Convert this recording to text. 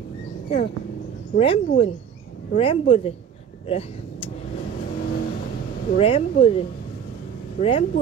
Rambutan. Rambutan. Rambutan.